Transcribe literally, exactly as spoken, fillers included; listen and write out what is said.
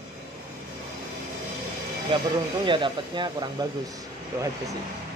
Nggak beruntung ya dapatnya kurang bagus, itu aja sih.